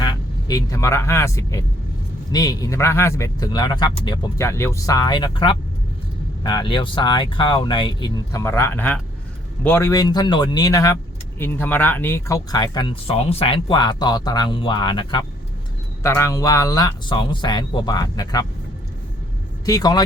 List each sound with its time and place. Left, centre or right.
0.0 s speech: centre
19.6 s speech: centre